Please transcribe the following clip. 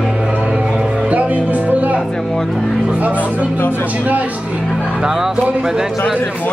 Дами и господа, Тази е моята. Абсолютно начинаещи. Да, аз съм убеден, че тази е моята.